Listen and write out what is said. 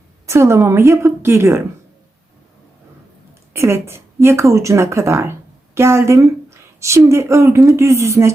Tığlamamı yapıp geliyorum. Evet, yaka ucuna kadar geldim. Şimdi örgümü düz yüzüne